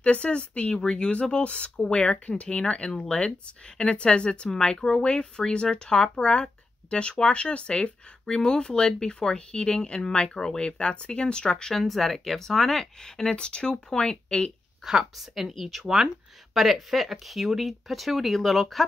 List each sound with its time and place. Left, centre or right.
0.0 s speech: left
11.7 s speech: centre
15.1 s speech: centre